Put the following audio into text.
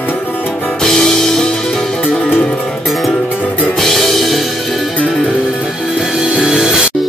(no speech)